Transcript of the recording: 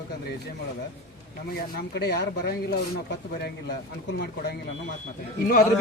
ಯಾಕಂದ್ರೆ SDM ಒಳಗೆ ನಮಗೆ ನಮ್ಮ ಕಡೆ ಯಾರು ಬರಂಗಿಲ್ಲ, ಅವ್ರು ನಾವು ಪತ್ತು ಬರಂಗಿಲ್ಲ, ಅನುಕೂಲ ಮಾಡಿ ಕೊಡಂಗಿಲ್ಲ ಅನ್ನೋ ಮಾತು ಮಾತಾಡಿ. ಇನ್ನೂ ಅದ್ರ.